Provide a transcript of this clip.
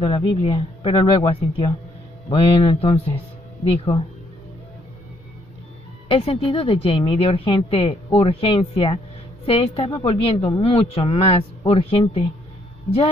La Biblia, pero luego asintió. Bueno, entonces, dijo. El sentido de Jamie de urgente urgencia se estaba volviendo mucho más urgente. Ya.